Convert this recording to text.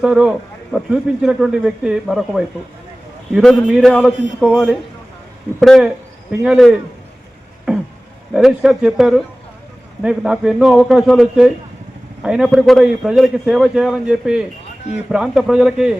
చేశారో మరి చూపించినటువంటి వ్యక్తి మరొక వైపు. ఈరోజు మీరే ఆలోచించుకోవాలి. ఇప్పుడే పింగళి నరేష్ గారు చెప్పారు, నాకు ఎన్నో అవకాశాలు వచ్చాయి, అయినప్పటికీ కూడా ఈ ప్రజలకి సేవ చేయాలని చెప్పి ఈ ప్రాంత ప్రజలకి.